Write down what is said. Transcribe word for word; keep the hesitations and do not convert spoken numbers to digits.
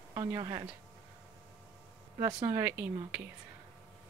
On your head. That's not very emo, Keith.